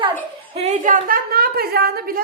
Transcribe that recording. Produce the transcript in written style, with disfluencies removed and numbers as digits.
Heyecandan ne yapacağını bile.